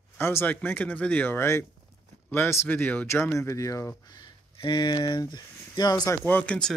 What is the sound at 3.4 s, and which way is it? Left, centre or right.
Speech, left.